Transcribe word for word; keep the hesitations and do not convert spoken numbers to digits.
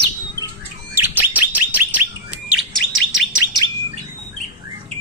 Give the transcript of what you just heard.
(no speech)